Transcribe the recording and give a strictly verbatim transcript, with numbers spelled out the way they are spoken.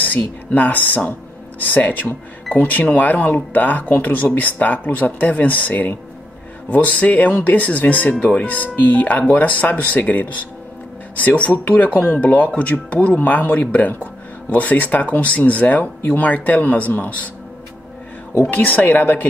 Si na ação. Sétimo, continuaram a lutar contra os obstáculos até vencerem. Você é um desses vencedores e agora sabe os segredos. Seu futuro é como um bloco de puro mármore branco. Você está com um cinzel e um martelo nas mãos. O que sairá daquele